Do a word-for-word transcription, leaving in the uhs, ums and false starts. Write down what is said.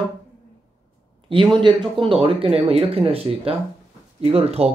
이 문제를 조금 더 어렵게 내면 이렇게 낼 수 있다. 이거를 더.